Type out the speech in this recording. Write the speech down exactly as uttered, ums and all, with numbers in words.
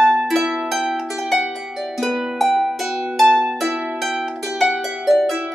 (no speech)